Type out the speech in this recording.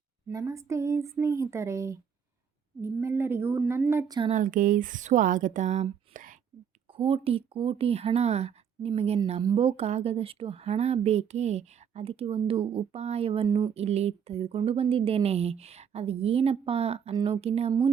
ನಮಸ್ತೆ ಸ್ನೇಹಿತರೆ, ನಿಮ್ಮೆಲ್ಲರಿಗೂ ನನ್ನ ಚಾನಲ್ಗೆ ಸ್ವಾಗತ. ಕೋಟಿ ಕೋಟಿ ಹಣ, ನಿಮಗೆ ನಂಬೋಕ್ಕಾಗದಷ್ಟು ಹಣ ಬೇಕೇ? ಅದಕ್ಕೆ ಒಂದು ಉಪಾಯವನ್ನು ಇಲ್ಲಿ ತೆಗೆದುಕೊಂಡು ಬಂದಿದ್ದೇನೆ. ಅದು ಏನಪ್ಪ ಅನ್ನೋಕ್ಕಿಂತ.